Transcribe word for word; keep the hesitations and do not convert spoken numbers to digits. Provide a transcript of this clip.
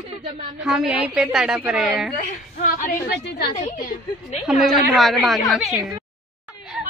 हम यहीं पे तड़प रहे हैं। हाँ, बच्चे जा सकते हैं। हमें भी बाहर भागना चाहिए।